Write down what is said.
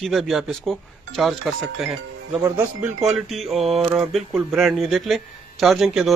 सीधा भी आप इसको चार्ज कर सकते हैं। ज़बरदस्त बिल्ड क्वालिटी और बिल्कुल ब्रांड न्यू। देख लें, चार्जिंग के दौरान।